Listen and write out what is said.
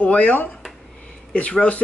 Oil. It's roasted.